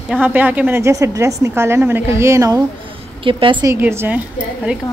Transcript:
यहाँ पे आके मैंने जैसे ड्रेस निकाला ना, मैंने कहा ये ना हो कि पैसे ही गिर जाएं। अरे कहाँ।